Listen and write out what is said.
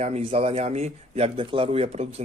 I zalaniami, jak deklaruje producent.